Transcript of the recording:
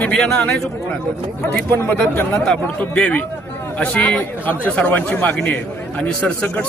बियाणं आणायचं कुठं आता? ती पण मदत त्यांना ताबडतोब द्यावी अशी आमच्या सर्वांची मागणी आहे आणि सरसकट.